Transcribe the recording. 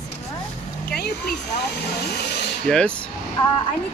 Can you please help me? Yes. I need